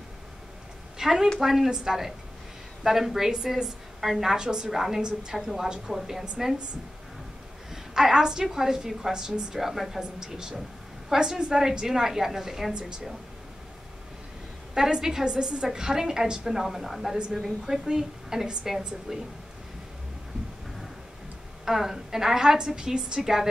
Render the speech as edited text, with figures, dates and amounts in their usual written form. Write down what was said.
Can we blend an aesthetic that embraces our natural surroundings with technological advancements? I asked you quite a few questions throughout my presentation, questions that I do not yet know the answer to. That is because this is a cutting-edge phenomenon that is moving quickly and expansively. And I had to piece together